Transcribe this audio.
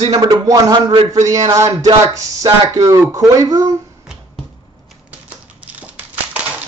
Number to 100 for the Anaheim Ducks, Saku Koivu.